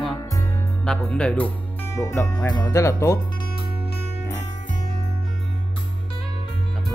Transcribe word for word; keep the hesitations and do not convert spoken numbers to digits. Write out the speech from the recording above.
Đáp ứng đầy đủ, độ động của em nó rất là tốt. Đấy.